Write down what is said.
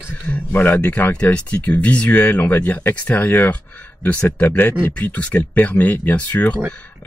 Voilà, des caractéristiques visuelles, on va dire extérieures de cette tablette, et puis tout ce qu'elle permet, bien sûr.